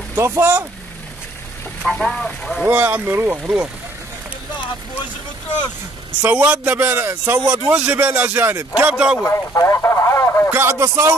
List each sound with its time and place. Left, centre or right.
0.1 s speech: right
1.9 s speech: centre
2.6 s speech: right
6.2 s speech: centre
9.2 s speech: left
10.5 s speech: right